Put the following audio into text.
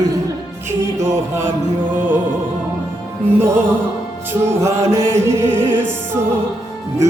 기도하며 너 주 안에 있어.